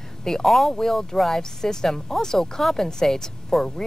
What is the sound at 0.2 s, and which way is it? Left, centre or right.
Speech, centre.